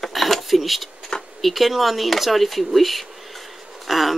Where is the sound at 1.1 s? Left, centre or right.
Left.